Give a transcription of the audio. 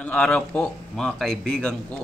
Ang araw po, mga kaibigan ko.